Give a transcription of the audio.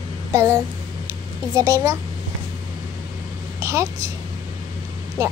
Bella, Isabella, Cat. No.